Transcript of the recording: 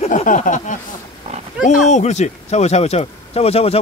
오, 그렇지. 잡아, 잡아, 잡아, 잡아, 잡아, 잡아.